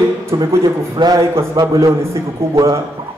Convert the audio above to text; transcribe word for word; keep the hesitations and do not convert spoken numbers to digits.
Tumekuja kufurahi kwa sababu leo ni siku kubwa.